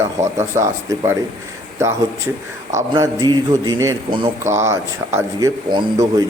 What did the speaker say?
হতাশা আসতে পারে, তা হচ্ছে আপনার দীর্ঘদিনের কোনো কাজ আজকে পণ্ড হয়ে।